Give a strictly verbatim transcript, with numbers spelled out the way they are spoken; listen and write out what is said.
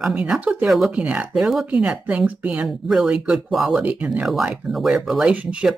I mean, that's what they're looking at. They're looking at things being really good quality in their life, in the way of relationship.